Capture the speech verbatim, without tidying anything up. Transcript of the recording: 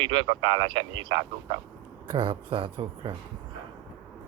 ด้วยประการฉะนี้สาธุครับ ครับสาธุครับ